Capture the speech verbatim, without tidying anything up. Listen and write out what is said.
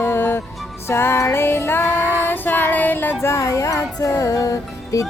शाळेला शाळेला जायाचं.